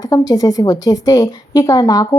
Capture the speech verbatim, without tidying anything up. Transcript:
సంతకం చేసేసి వచ్చేస్తే ఇక నాకు.